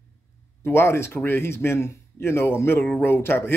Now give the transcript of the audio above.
Throughout his career, he's been, you know, a middle-of-the-road type of